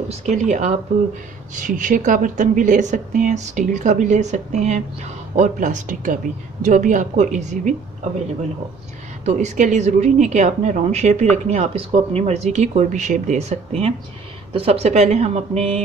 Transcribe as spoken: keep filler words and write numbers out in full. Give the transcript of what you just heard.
उसके लिए आप शीशे का बर्तन भी ले सकते हैं, स्टील का भी ले सकते हैं और प्लास्टिक का भी, जो भी आपको इजी भी अवेलेबल हो। तो इसके लिए ज़रूरी नहीं कि आपने राउंड शेप ही रखनी है, आप इसको अपनी मर्ज़ी की कोई भी शेप दे सकते हैं। तो सबसे पहले हम अपने।